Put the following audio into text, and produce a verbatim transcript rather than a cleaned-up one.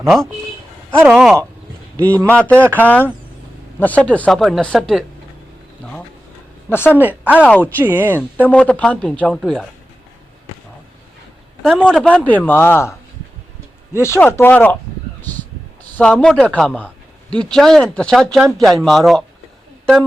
နော်အဲ့တော့ဒီမဿဲအခန်းနှစ်ဆယ့်တစ်စာပိုဒ်နှစ်ဆယ့်တစ်နော်နှစ်ဆယ့်နှစ်အဲ့ဒါကိုကြည့်ရင်သင်္ဘောသဖန်းပင်ကြောင်းတွေ့ရတယ်နော်သင်္ဘောသဖန်းပင်မှာယေရှုသွားတော့စာမွတ်တဲ့အခါမှာဒီကျမ်းရဲ့တခြားကျမ်းပြိုင်မှာတော့။